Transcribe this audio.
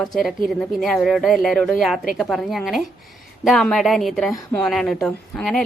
കുറച്ച് നേരമൊക്കെ ഇരുന്ന് പിന്നെ അവരോട് എല്ലാവരോടും യാത്രയൊക്കെ പറഞ്ഞ് അങ്ങനെ ഇതാ അമ്മയുടെ അനിയത്ര മോനാണ് കേട്ടോ. അങ്ങനെ.